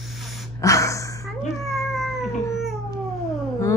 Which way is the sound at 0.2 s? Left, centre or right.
Centre.